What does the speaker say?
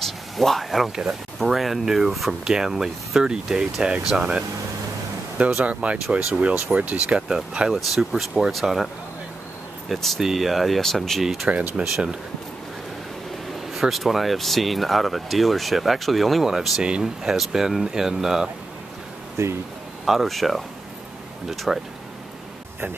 Why? I don't get it. Brand new from Ganley, 30-day tags on it. Those aren't my choice of wheels for it. He's got the Pilot Super Sports on it. It's the SMG transmission. First one I have seen out of a dealership. Actually, the only one I've seen has been in the auto show in Detroit. And